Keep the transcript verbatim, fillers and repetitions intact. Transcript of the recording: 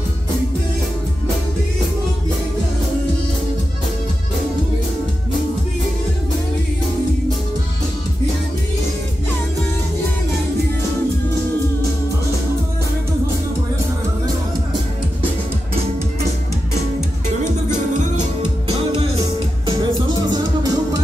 A ver, compadre, avienta esa por allá el carretonero. ¿Te avienta el carretonero? Dale, pues. Eh, saludos allá para mi compa.